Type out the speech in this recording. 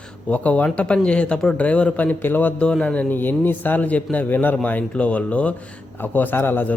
ఒక వంట పని చేసేటప్పుడు డ్రైవర్ పని పిలవద్దు అని ఎన్నిసార్లు చెప్పినా వినరు మా ఇంట్లో వాళ్ళు. ఒక్కోసారి అలా.